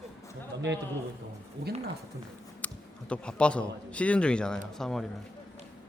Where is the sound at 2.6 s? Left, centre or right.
Centre.